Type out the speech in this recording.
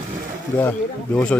गया बेहोश हो।